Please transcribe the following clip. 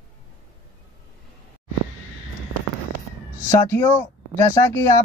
साथियों, जैसा कि आप